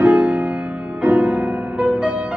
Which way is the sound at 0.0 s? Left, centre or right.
Centre.